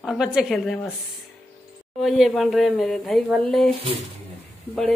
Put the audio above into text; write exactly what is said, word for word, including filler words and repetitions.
और बच्चे खेल रहे हैं बस। तो ये बन रहे हैं मेरे दही भल्ले बड़े।